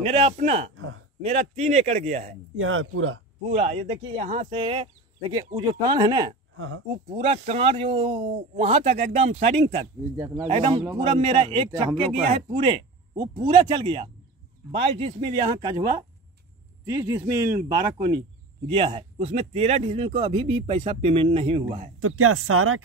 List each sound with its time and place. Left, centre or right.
0.0 s speech: right
0.7 s a sound: right
1.2 s speech: right
2.5 s speech: right
3.5 s speech: right
6.5 s speech: right
7.1 s speech: right
10.1 s speech: centre
10.4 s speech: right
17.0 s speech: centre
22.0 s speech: right